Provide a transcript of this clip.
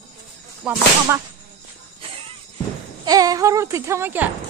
Mama, mama. Horor thwi thangma kya?